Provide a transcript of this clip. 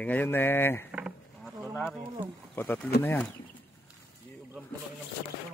Ngayon eh, Pangatlo na rin. Patatlo na yan. Di ubrang puno ng puno.